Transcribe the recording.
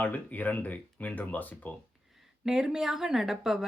4:2 மீண்டும் வாசிப்போம். நேர்மையாக நடப்பவர்.